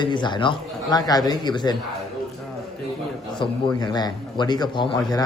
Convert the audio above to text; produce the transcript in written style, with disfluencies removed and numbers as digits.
ยืดสายเนาะร่างกายตอนนี้กี่เปอร์เซ็นต์ ก็เต็มที่ครับ สมบูรณ์แข็งแรง วันนี้ก็พร้อมเอาชนะ